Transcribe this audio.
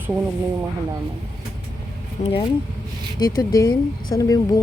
Sunog na yung mga halaman. Ayan. Dito din. Sana ba yung bunga?